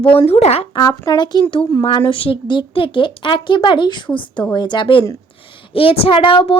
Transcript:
বন্ধুরা, আপনারা কিন্তু মানসিক দিক থেকে একেবারেই সুস্থ হয়ে যাবেন। এছাড়াও।